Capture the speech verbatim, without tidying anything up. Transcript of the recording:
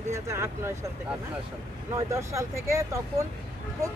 দুই হাজার আট নয় সাল থেকে, না নয় দশ সাল থেকে, তখন।